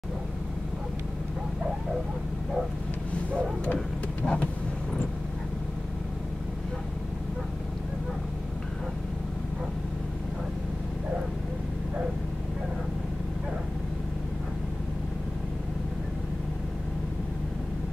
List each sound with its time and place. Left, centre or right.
4.2 s vehicle: left